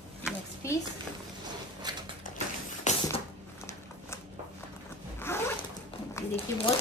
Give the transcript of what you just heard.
Next piece, ये देखिए बहुत।